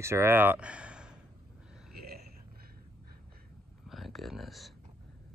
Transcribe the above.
Are out. Yeah. My goodness.